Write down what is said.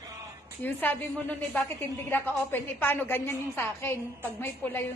Yung sabi mo nun eh, bakit hindi naka-open? Eh, paano ganyan yung sa akin? Pag may pula yung